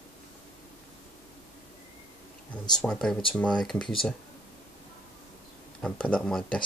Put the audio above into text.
And then swipe over to my computer and put that on my desktop.